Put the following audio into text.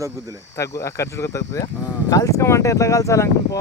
తగ్గుద్దిలే. ఖర్చు తగ్గుతుందా? కాల్చుకోమంటే ఎట్లా కాల్చాలి అంకుల్?